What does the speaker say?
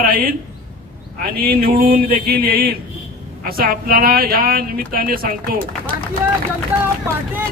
राहील आणि निवडून देखील येईल असं आपल्याला या निमित्ताने सांगतो. भारतीय जनता पार्टी.